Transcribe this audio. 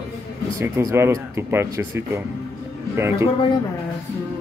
200 varos tu parchecito. Pero en tu Mejor vayan a su.